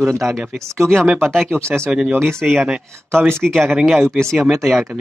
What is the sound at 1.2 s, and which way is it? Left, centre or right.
Speech, centre.